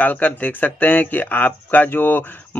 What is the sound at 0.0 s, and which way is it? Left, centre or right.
Speech, left.